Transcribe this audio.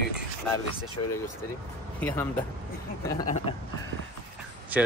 Büyük. Neredeyse şöyle göstereyim. Yanımda. Şöyle.